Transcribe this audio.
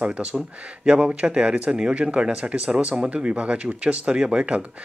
प्रस्तावित असून याबाबतच्या तयारीचं नियोजन करण्यासाठी सर्व संबंधित विभागाची उच्चस्तरीय बैठक.